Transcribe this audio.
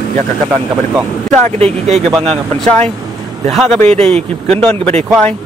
ïa ka kyrdan kaba nyngkong. Kita ki dei kiei kiba nga pynshai. Te ha kaba ïadei ki kyndon kiba dei khwai.